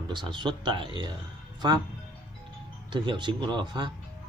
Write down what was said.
Được sản xuất tại Pháp, thương hiệu chính của nó ở Pháp.